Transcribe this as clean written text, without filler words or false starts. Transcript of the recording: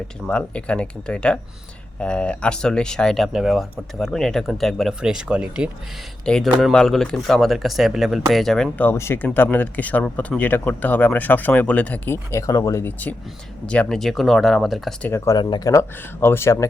মাল। এখানে কিন্তু এটা 48-60 আপনি ব্যবহার করতে পারবেন। এটা কিন্তু একবারে ফ্রেশ কোয়ালিটির। তো এই ধরনের মালগুলো কিন্তু আমাদের কাছে অ্যাভেলেবেল পেয়ে যাবেন। তো অবশ্যই কিন্তু আপনাদেরকে সর্বপ্রথম যেটা করতে হবে, আমরা সবসময় বলে থাকি, এখনও বলে দিচ্ছি যে আপনি যে কোনো অর্ডার আমাদের কাছ থেকে করেন না কেন, অবশ্যই আপনাকে